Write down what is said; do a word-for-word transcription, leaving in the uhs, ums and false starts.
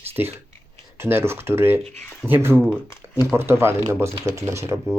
Z tych tunerów, który nie był importowany, no bo zwykle tuner się robił.